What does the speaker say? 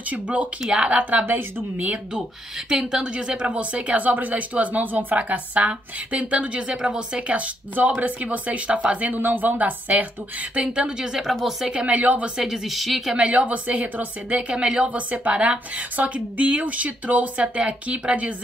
Te bloquear através do medo, tentando dizer para você que as obras das tuas mãos vão fracassar, tentando dizer para você que as obras que você está fazendo não vão dar certo, tentando dizer para você que é melhor você desistir, que é melhor você retroceder, que é melhor você parar. Só que Deus te trouxe até aqui para dizer